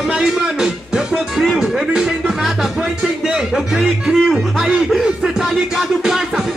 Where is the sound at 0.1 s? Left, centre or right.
Centre.